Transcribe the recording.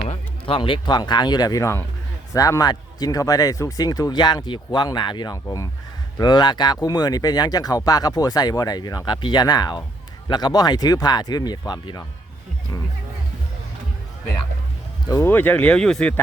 ท้องเหล็กท้องค้างอยู่แล้วพี่น้อง สามารถกินเข้าไปได้ทุกสิ่งทุกอย่างที่ขวางหน้าพี่น้องผม แล้วกะคู่มื้อนี่เป็นหยังจั่งเข้าป่ากับโพธิ์ไซบ่ได้พี่น้องครับ พิจารณาเอา แล้วก็บ่ให้ถือพร้าถือมีดพร้อมพี่น้อง เป็นหยัง โอ้ย จักเหลียวอยู่ซื่อต